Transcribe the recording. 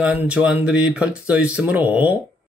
조안들이 펼쳐져 있으므로.